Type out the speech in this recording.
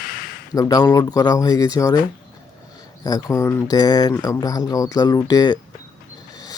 Download করা হয়ে গেছে ওরে। এখন দেন আমরা হালকা পাতলা লুটে।